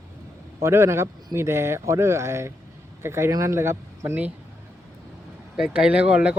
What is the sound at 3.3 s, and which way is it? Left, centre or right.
Speech, right.